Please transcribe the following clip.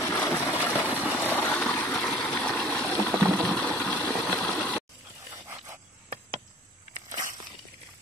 (no speech)